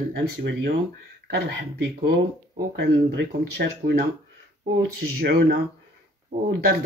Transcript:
الأمس واليوم. كنرحب بكم وكنبغيكم تشاركونا وتشجعونا والدار.